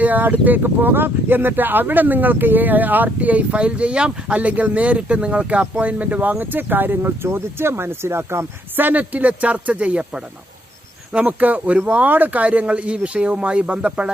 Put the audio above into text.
അടുത്തേക്ക് പോകാം. എന്നിട്ട് അവിടെ നിങ്ങൾക്ക് RTI file ചെയ്യാം. അല്ലെങ്കിൽ നേരിട്ട് നിങ്ങൾക്ക് അപ്പോയിൻമെന്റ് വാങ്ങിച്ച് കാര്യങ്ങൾ ചോദിച്ച് മനസ്സിലാക്കാം. സെനറ്റിലെ ചർച്ച ചെയ്യപ്പെടണം. നമുക്ക് ഒരുപാട് കാര്യങ്ങൾ ഈ വിഷയവുമായി ബന്ധപ്പെടാൻ.